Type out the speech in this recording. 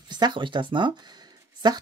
Ich sag euch das, ne? Sagt